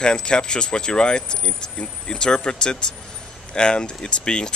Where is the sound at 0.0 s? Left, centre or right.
Left.